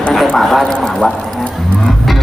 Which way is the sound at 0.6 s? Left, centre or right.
Centre.